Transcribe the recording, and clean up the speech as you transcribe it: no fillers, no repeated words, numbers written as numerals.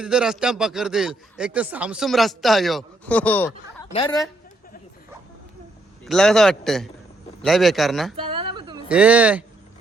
तिथे रस्त्या पकडतील. एक तर सामसूम रस्ता आहे ह्यो. हो, नाही रे, तुला कसं वाटतंय? लय बेकार ना? चला ना मग तुम्ही. ए.